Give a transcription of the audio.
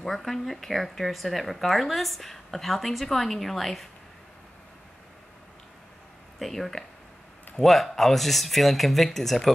Work on your character so that regardless of how things are going in your life, that you're good. What? I was just feeling convicted, so I put